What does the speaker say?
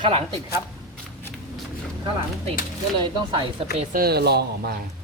ข้างหลังติดครับ ข้างหลังติดก็เลยต้องใส่ spacer รองออกมา